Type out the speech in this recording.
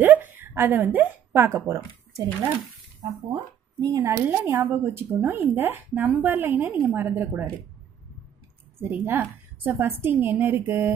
அதை வந்து பார்க்க போகிறோம். சரிங்களா? அப்போது நீங்கள் நல்லா ஞாபகம் வச்சுக்கணும், இந்த நம்பர் லைனை நீங்கள் மறந்துடக்கூடாது. சரிங்களா? ஸோ ஃபஸ்ட்டு இங்கே என்ன இருக்குது?